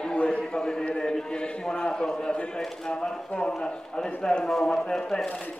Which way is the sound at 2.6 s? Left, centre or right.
Centre.